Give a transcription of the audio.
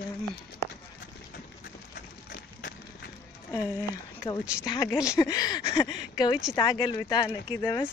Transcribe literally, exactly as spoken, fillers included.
آه، كاوتشة عجل كاوتشة عجل بتاعنا كده.